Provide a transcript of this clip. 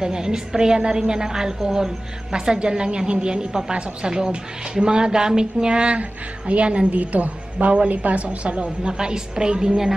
Niya. In-sprayan na rin niya ng alcohol. Basta dyan lang yan, hindi yan ipapasok sa loob. Yung mga gamit niya, ayan, nandito. Bawal ipasok sa loob. Naka-spray din niya ng